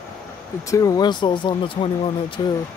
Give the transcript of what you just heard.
The two whistles on the 2102.